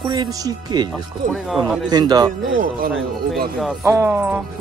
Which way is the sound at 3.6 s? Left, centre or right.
Centre.